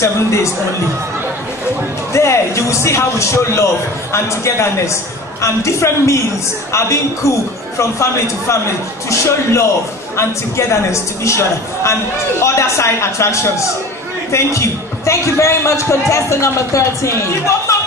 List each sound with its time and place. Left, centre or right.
0.0 s a man's voice: left
2.1 s a man's voice: left
7.2 s a man's voice: left
10.7 s a man's voice: left